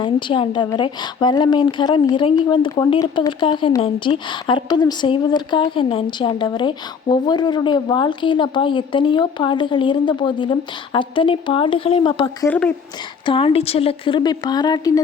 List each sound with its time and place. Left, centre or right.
0.0 s speech: centre
12.5 s speech: centre
13.2 s speech: left